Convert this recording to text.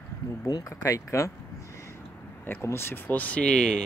No Bunka Kaikan é como se fosse